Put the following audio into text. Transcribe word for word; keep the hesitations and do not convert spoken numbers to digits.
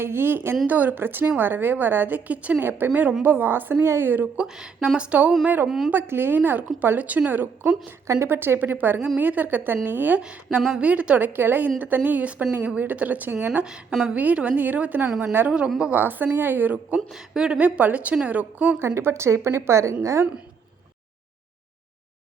ஈ எந்த ஒரு பிரச்சனையும் வரவே வராது. கிச்சன் எப்பயுமே ரொம்ப வாசனையாக இருக்கும். நம்ம ஸ்டவ்வுமே ரொம்ப க்ளீனாக இருக்கும், பளிச்சுன்னு இருக்கும். கண்டிப்பாக ட்ரை பண்ணி பாருங்கள். மீதம் இருக்க தண்ணியை நம்ம வீடு துடைக்கல இந்த தண்ணியை யூஸ் பண்ணி நீங்கள் வீடு துடைச்சிங்கன்னா நம்ம வீடு வந்து இருபத்தி நாலு மணி நேரம் ரொம்ப வாசனையாக இருக்கும், வீடுமே பளிச்சுன்னு இருக்கும். கண்டிப்பாக ட்ரை பண்ணி பாருங்கள்.